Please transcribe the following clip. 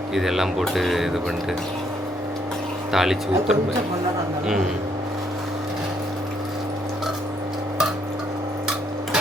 இதெல்லாம் போட்டு இது பண்ணிட்டு தாளித்து ஊற்றுற மாதிரி. கொஞ்சம். ம்.